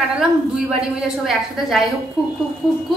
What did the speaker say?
কাটালাম দুই বাড়ি মিলে সবাই একসাথে। যাই হোক, খুব খুব খুব খুব।